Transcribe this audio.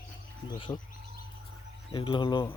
দর্শক, এগুলো হলো।